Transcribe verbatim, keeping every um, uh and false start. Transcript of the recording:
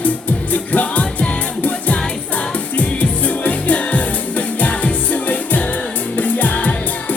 จะขอแจมหัวใจสักทีสวยเกินบรรยายสวยเกินบรรยาย